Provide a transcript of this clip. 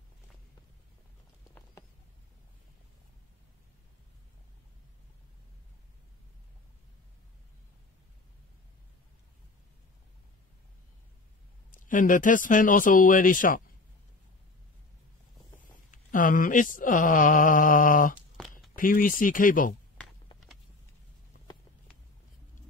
And the test pen also very sharp. It's a PVC cable.